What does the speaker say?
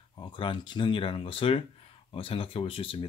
그러한 기능이라는 것을 생각해 볼 수 있습니다.